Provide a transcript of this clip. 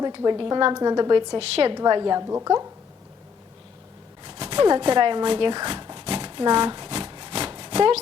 В олії. Нам знадобиться ще два яблука. Ми натираємо їх на